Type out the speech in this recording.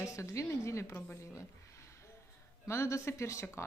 Ось 2 неділі проболіли. У мене до сих пір ще кашель.